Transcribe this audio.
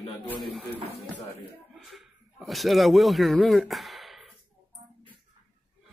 You're not doing any business inside here. I said I will here in a minute.